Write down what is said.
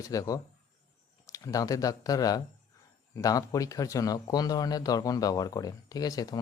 দেখো, দাঁতের ডাক্তাররা দাঁত পরীক্ষার জন্য কোন ধরনের দর্পণ ব্যবহার করেন? ঠিক আছে, তোমরা।